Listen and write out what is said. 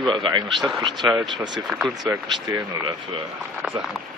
Über eure eigene Stadt Bescheid, was hier für Kunstwerke stehen oder für Sachen.